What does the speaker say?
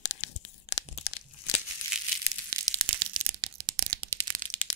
(no speech)